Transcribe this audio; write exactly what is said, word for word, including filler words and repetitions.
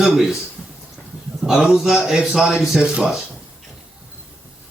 Hazır mıyız? Aramızda efsane bir ses var.